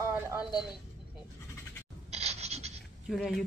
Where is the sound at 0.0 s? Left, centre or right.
Centre.